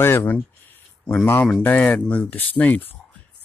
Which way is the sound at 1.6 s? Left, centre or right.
Left.